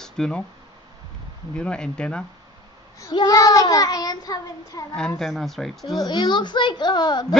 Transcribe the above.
Do you know? Do you know antenna? Yeah, like our ants have antennas. Antennas, right. It looks like the.